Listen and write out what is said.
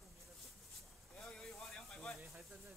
要鱿鱼花200块。还站在。